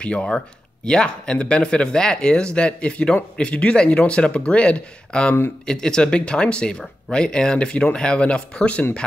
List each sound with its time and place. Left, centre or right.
0.0 s speech: left